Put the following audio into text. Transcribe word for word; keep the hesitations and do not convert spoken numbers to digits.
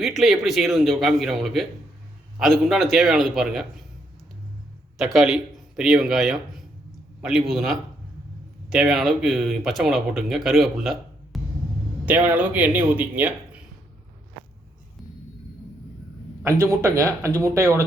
வீட்டில் எப்படி செய்கிறதுன்னு காமிக்கிறேன் உங்களுக்கு. அதுக்கு உண்டான தேவையானது பாருங்கள். தக்காளி, பெரிய வெங்காயம், மல்லி புதினா, தேவையான அளவுக்கு பச்சை மிளகா போட்டுக்கோங்க, கருவேப்பில்லை, தேவையான அளவுக்கு எண்ணெய் ஊற்றிக்கிங்க. அஞ்சு முட்டைங்க, அஞ்சு முட்டையை உடச்சி.